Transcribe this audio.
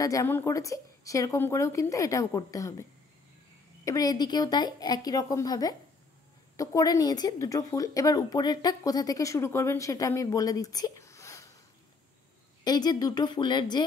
যেমন করেছি সেরকম করেও কিন্তু এটাও করতে হবে। এবার এদিকেও তাই একই রকমভাবে তো করে নিয়েছি দুটো ফুল। এবার উপরেরটা কোথা থেকে শুরু করবেন সেটা আমি বলে দিচ্ছি। এই যে দুটো ফুলের যে